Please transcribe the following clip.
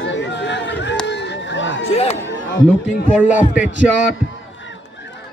Looking for lofted shot.